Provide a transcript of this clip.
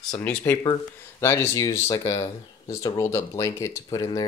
Some newspaper, and I just used like just a rolled up blanket to put in there.